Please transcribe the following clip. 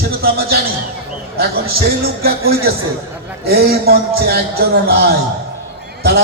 সেটা তো আমরা জানি। এখন সেই লোকটা কই গেছে? এই মঞ্চে একজনও নাই। তারা।